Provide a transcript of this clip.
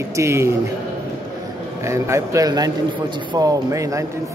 18 and April 1944, May 19.